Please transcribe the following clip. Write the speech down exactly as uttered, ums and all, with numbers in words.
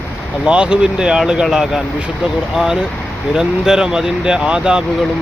അള്ളാഹുവിന്റെ ആളുകളാകാൻ വിശുദ്ധ ഖുർആൻ നിരന്തരം അതിന്റെ ആദാബുകളും.